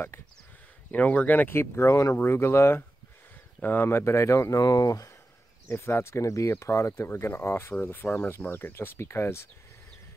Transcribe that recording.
You know, we're going to keep growing arugula, but I don't know if that's going to be a product that we're going to offer the farmers market, just because